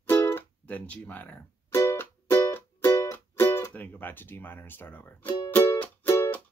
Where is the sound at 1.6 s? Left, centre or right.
Left.